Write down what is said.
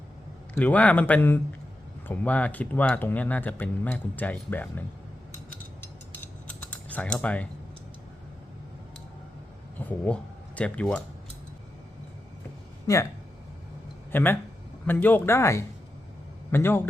หรือว่ามันเป็น ผมว่าคิดว่าตรงนี้น่าจะเป็นแม่กุญแจอีกแบบหนึ่ง ใส่เข้าไป โอ้โห เจ็บอยู่อะ เนี่ย เห็นไหม มันโยกได้ มันโยก